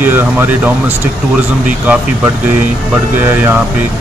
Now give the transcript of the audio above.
हमारी domestic tourism भी काफ़ी बढ़ गया है यहाँ पे।